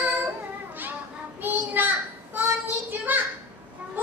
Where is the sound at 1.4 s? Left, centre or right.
Right.